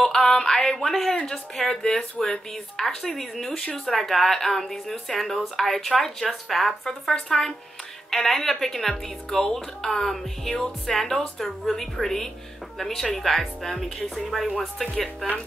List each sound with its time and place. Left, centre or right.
0.0 s a sound: centre
0.6 s speech: centre
6.8 s speech: centre